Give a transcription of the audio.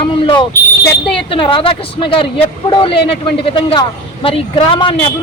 గ్రామంలో పెద్ద ఎత్తున రాధాకృష్ణ గారు ఎప్పుడూ లేనటువంటి విధంగా మరి గ్రామాన్ని